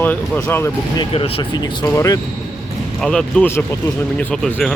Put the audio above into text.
Вважали букмекери, що Фінікс фаворит, але дуже потужно Міннесота зіграв.